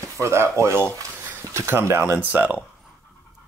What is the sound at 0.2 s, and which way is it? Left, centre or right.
Speech, right.